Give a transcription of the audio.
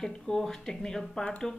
मार्केटको technical part हो।